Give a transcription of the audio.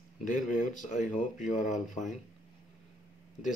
Dear viewers, I hope you are all fine. This